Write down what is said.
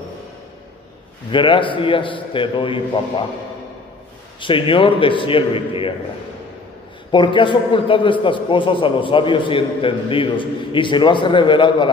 Gracias te doy, papá, Señor de cielo y tierra, porque has ocultado estas cosas a los sabios y entendidos y se lo has revelado a la